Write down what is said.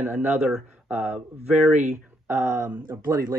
Another very Bloody